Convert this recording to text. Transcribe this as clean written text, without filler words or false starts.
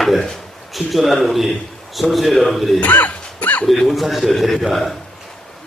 네, 출전하는 우리 선수 여러분들이 우리 논산시를 대표하는.